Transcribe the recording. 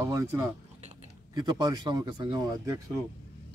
ఆహ్వానించిన గీత పారిశ్రామిక సంఘం అధ్యక్షులు.